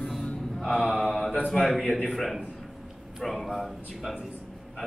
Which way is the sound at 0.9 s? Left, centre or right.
Centre.